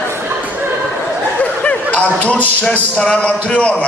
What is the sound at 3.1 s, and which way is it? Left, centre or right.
Speech, left.